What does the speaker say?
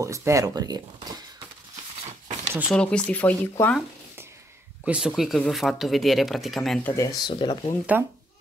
Spero, perché ho solo questi fogli qua, questo qui che vi ho fatto vedere praticamente adesso della punta.